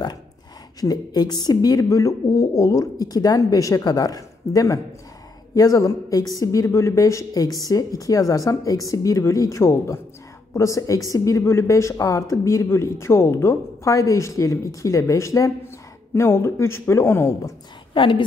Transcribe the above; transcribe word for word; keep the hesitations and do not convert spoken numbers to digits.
Şimdi eksi bir bölü u olur ikiden beşe kadar. Değil mi? Yazalım. Eksi bir bölü beş eksi iki yazarsam eksi bir bölü iki oldu. Burası eksi bir bölü beş artı bir bölü iki oldu. Payda işleyelim iki ile beş ile. Ne oldu? üç bölü on oldu. Yani biz